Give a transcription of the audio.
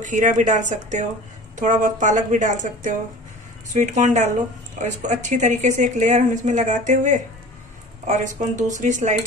खीरा भी डाल सकते हो, थोड़ा बहुत पालक भी डाल सकते हो, स्वीट कॉर्न डाल लो। और इसको अच्छी तरीके से एक लेयर हम इसमें लगाते हुए और इसको हम दूसरी स्लाइड।